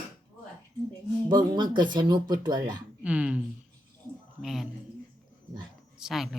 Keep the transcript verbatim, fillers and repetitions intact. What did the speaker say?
เบิ่งมันก็สนุกไปตัวล่ะ อืม แม่น นะ ใช่เลย